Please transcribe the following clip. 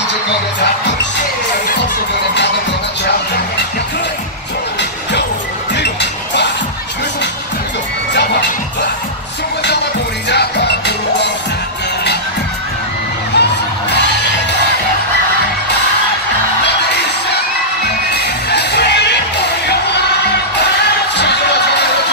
이제 거래 다 없어 그래 하던 거나.